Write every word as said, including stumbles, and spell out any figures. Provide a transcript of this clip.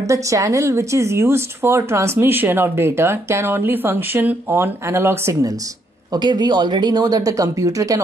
The channel which is used for transmission of data can only function on analog signals. Okay, we already know that the computer can